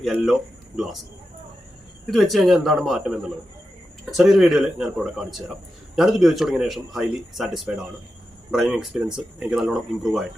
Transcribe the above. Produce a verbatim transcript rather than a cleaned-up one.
Yellow glass. ഇത് വെച്ച് കഴിഞ്ഞാൽ എന്താണ് മാറ്റം എന്നുള്ളത് ചെറിയൊരു വീഡിയോയിൽ ഞാനിപ്പോൾ ഇവിടെ കാണിച്ചു തരാം. ഞാനിത് ഉപയോഗിച്ചു തുടങ്ങിയ ശേഷം ഹൈലി സാറ്റിസ്ഫൈഡ് ആണ്. ഡ്രൈവിംഗ് എക്സ്പീരിയൻസ് എനിക്ക് നല്ലോണം ഇമ്പ്രൂവ് ആയിട്ടുണ്ട്.